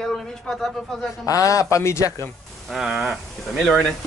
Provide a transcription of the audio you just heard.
Era o limite pra trás pra eu fazer a cama. Ah, pra medir a cama. Ah, aqui tá melhor, né?